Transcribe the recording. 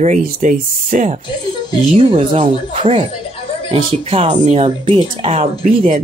Grace theyself. You was on crack. And she called me a bitch. I'll be that.